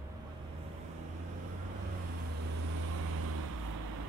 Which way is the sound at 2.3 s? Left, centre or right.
Right.